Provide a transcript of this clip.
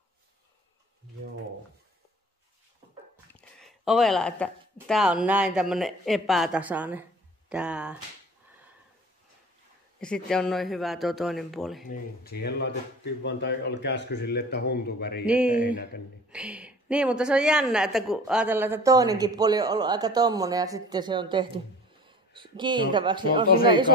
Joo. Ovela, että tää on näin tämmönen epätasainen. Tää. Ja sitten on noin hyvä tuo toinen puoli. Niin, siihen laitettiin vaan, tai oli käsky sille, että huntuväri, niin, että ei näytä niin. Niin, mutta se on jännä, että kun ajatellaan, että toinenkin puoli on ollut aika tommonen ja sitten se on tehty kiiltäväksi. Se on tosi iso.